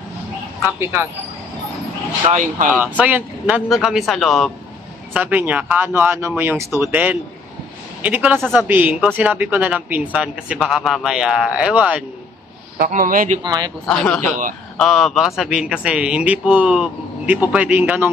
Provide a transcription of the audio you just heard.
Copycat. Trying hard. So yun, nandun kami sa loob. Sabi niya, kaano-ano mo yung student? Hindi ko lang sasabihin ko, sinabi ko na lang pinsan kasi baka mamaya, ewan. Baka mamaya di pumayag kung sinabi jowa. Oh, baka sabihin kasi hindi po pwedeng ganong.